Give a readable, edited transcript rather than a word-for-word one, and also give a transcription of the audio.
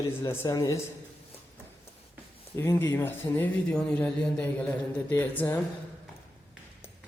İzləsəniz, evin qiymətini videonun irəliləyən dəqiqələrində deyəcəm.